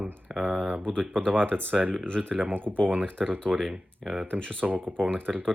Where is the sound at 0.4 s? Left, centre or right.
Right.